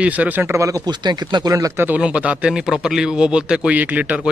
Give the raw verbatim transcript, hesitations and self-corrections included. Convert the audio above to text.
Service centre वाले को पूछते हैं कितना कूलेंट लगता है तो वो लोग बताते नहीं प्रॉपरली, वो बोलते हैं कोई एक लीटर, कोई।